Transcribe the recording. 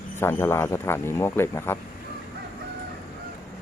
ชานชาลาสถานีมวกเหล็กนะครับ